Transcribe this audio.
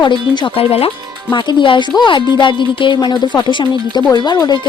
পরের দিন সকালবেলা মাকে দিয়ে আসবো, আর দিদা দিদিকে মানে ওদের ফটোর সামনে দিতে বলবো, আর ওদেরকে।